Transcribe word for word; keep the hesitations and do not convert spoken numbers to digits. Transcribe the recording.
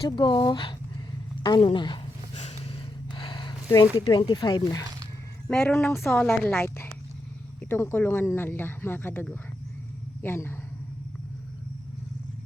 To go, ano na, twenty twenty-five na. Meron ng solar light itong kulungan nila, mga kadugo. Yan o.